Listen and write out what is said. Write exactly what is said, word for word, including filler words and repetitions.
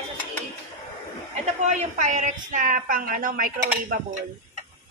Ito po yung Pyrex na pang ano, microwavable.